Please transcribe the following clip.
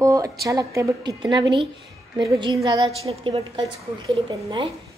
को अच्छा लगता है, बट इतना भी नहीं। मेरे को जीन्स ज़्यादा अच्छी लगती है, बट कल स्कूल के लिए पहनना है।